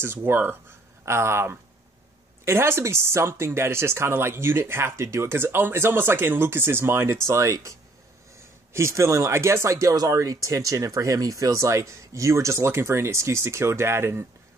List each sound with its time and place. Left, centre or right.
0.0 s speech: right
1.0 s speech: right
7.2 s speech: right
8.7 s speech: right